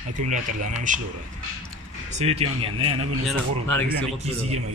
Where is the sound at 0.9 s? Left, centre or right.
Right.